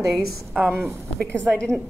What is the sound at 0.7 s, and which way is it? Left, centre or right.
Speech, right.